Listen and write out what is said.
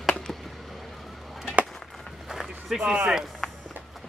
66.